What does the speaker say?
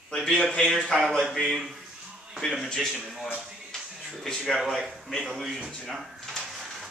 Like being a painter is kind of like being a magician in a way. True. Because you gotta like make illusions, you know?